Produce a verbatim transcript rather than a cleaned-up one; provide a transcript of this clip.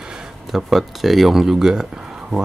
Dapat Chaeyoung juga.